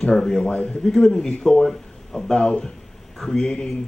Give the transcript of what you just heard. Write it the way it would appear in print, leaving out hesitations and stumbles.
Caribbean Life. Have you given any thought about creating